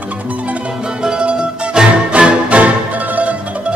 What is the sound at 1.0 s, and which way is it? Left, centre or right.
Music, right.